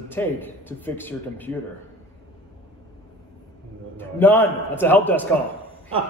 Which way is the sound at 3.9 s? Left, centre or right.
Centre.